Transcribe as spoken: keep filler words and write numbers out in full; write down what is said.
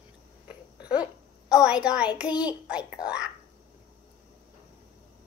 Oh, I thought I could eat like that.